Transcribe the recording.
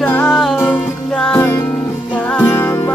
Ikaw na.